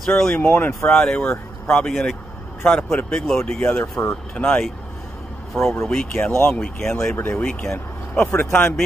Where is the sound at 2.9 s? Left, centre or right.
Left.